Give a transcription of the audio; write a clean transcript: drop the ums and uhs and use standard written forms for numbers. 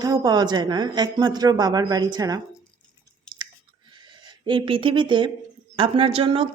কোথাও পাওয়া যায় না, একমাত্র বাবার বাড়ি ছাড়া। এই পৃথিবীতে আপনার জন্য।